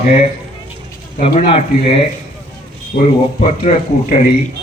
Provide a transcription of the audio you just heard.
தமிழ்நாட்டிலே ஒரு ஒப்பற்ற கூட்டணி.